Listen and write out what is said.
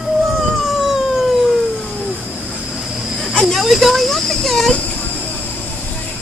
Whoa! And now we're going up again.